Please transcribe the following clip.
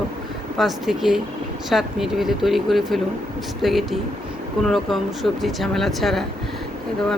5 থেকে 7 মিনিটের ভিতরে তৈরি করে ফেলুন স্প্যাগেটি, কোনো রকম সবজি ঝামেলা ছাড়া। তো।